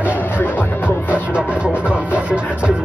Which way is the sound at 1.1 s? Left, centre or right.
Right.